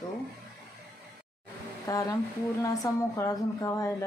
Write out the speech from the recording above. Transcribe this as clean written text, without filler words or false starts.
कारण पूर्ण असा मोकळा झुणका व्हायला.